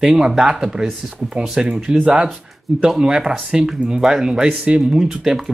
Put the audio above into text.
Tem uma data para esses cupons serem utilizados, então não é para sempre, não vai ser muito tempo que